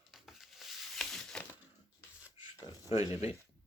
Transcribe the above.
Şurada böyle bir.